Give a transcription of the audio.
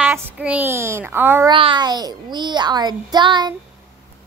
Green. All right, we are done.